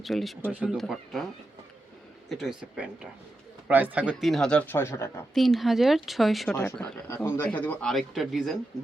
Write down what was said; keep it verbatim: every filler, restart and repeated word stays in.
চল্লিশ পর্যন্ত। দোপাট্টা, এটা হচ্ছে প্যান্টটা। প্রাইস থাকবে তিন হাজার ছয়শো টাকা। তিন হাজার ছয়শো টাকা। এখন দেখা দিব আরেকটা ডিজাইন।